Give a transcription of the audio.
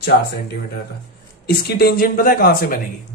4 centimetre का। इसकी tangent पता है कहां से बनेगी?